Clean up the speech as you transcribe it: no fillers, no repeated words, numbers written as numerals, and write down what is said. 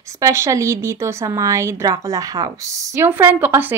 Especially dito sa may Dracula House. Yung friend ko kasi,